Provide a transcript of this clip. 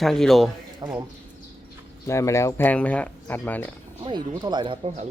ช่างกิโล ครับผม ได้มาแล้วแพงไหมฮะ อัดมาเนี่ย ไม่รู้เท่าไหร่นะครับ ต้องถาม